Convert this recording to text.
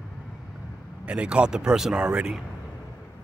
And they caught the person already.